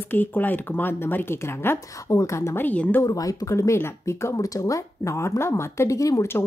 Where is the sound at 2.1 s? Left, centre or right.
Left.